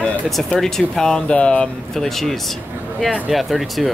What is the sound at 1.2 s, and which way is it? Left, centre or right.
Speech, left.